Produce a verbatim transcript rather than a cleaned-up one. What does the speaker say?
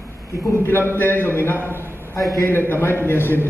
Ikum pilam te zongina ai ke le tamai punya sin.